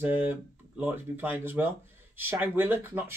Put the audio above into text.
Likely to be playing as well. Shay Willock, not